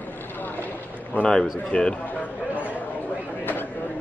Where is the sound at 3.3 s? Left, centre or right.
Left.